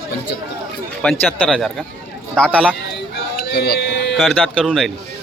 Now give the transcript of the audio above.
75. 75,000 का? दाताला? कर्जात करून राहिली.